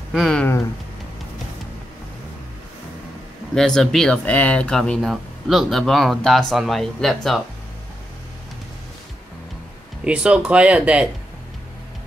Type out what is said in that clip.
There's a bit of air coming out. Look, the amount of dust on my laptop. It's so quiet that